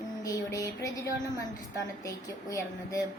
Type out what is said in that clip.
ഇന്ത്യയുടെ പ്രതിരോധ മന്ത്രിസ്ഥാനത്തേക്ക് ഉയർന്നത്.